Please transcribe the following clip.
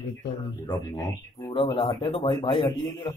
पूरा बनाओ। पूरा बना, हटे तो भाई, भाई हटिए जरा।